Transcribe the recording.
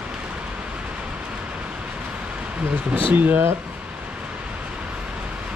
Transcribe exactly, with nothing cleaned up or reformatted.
You guys can see that.